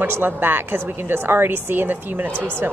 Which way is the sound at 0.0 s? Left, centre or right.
Right.